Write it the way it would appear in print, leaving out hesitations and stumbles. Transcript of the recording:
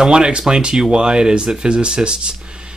I want to explain to you why it is that physicists